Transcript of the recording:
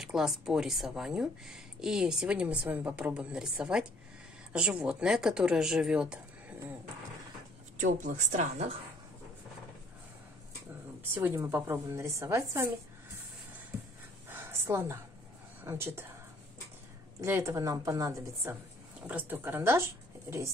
Класс по рисованию. И сегодня мы с вами попробуем нарисовать животное, которое живет в теплых странах. Сегодня мы попробуем нарисовать с вами слона. Значит, для этого нам понадобится простой карандаш.